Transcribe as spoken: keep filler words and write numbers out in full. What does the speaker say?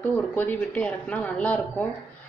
ஒரு கொதி விட்டு இறக்குனா நல்லாயிருக்கும்.